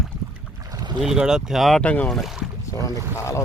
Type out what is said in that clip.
నీళ్ళు కూడా తేటంగా ఉన్నాయి చూడండి. కాలువ.